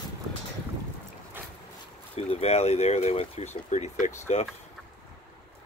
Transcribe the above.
Through the valley there, they went through some pretty thick stuff.